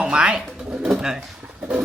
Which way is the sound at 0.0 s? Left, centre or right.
Centre.